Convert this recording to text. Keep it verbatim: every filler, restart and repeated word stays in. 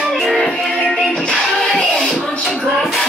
And I really think you should. Aren't you glad?